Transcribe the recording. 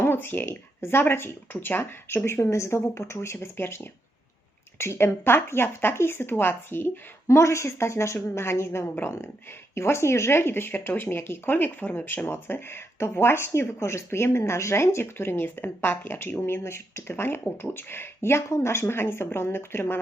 Pomóc jej, zabrać jej uczucia, żebyśmy my znowu poczuły się bezpiecznie. Czyli empatia w takiej sytuacji może się stać naszym mechanizmem obronnym. I właśnie jeżeli doświadczyłyśmy jakiejkolwiek formy przemocy, to właśnie wykorzystujemy narzędzie, którym jest empatia, czyli umiejętność odczytywania uczuć, jako nasz mechanizm obronny, który ma